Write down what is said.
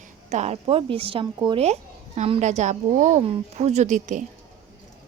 তারপর বিশ্রাম করে আমরা যাব পুজো দিতে।